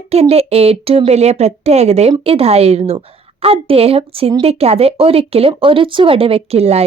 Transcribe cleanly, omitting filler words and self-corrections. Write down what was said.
ഏറ്റവും വലിയ പ്രത്യേകതയും ഇതായിരുന്നു. അദ്ദേഹം ചിന്തിക്കാതെ ഒരിക്കലും ഒരു ചുവട് വെക്കില്ല.